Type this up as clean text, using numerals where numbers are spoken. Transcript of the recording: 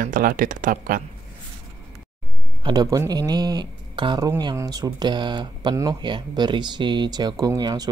Yang telah ditetapkan. Adapun ini karung yang sudah penuh ya, berisi jagung yang